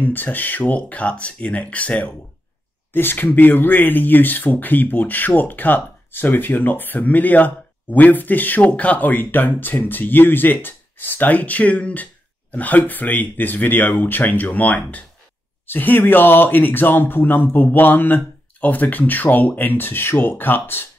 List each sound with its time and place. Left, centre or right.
0.0 s speech: left